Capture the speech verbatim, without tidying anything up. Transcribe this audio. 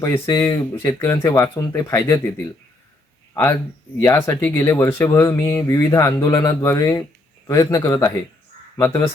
पैसे शेतकऱ्यांचे वाचून ते फायद्यात येतील. आज यासाठी गेले वर्षभर मी विविध आंदोलनाद्वारे प्रयत्न करत आहे, मात्र.